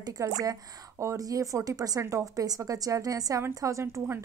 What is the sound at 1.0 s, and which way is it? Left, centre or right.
A woman's voice, right.